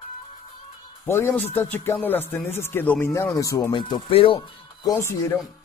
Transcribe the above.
Podríamos estar checando las tendencias que dominaron en su momento, pero considero